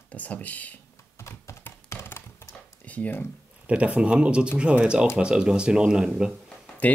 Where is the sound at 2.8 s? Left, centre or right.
Left.